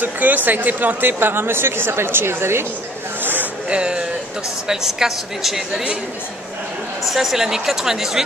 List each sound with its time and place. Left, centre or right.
0.0 s speech: right
3.6 s speech: right
4.6 s a woman's voice: centre
7.1 s a woman's voice: centre